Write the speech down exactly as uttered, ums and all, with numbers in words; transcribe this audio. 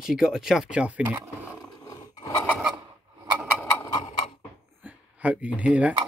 She got a chuff chuff in it. Hope you can hear that.